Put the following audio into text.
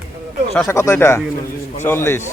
শশা কত এটা? 40।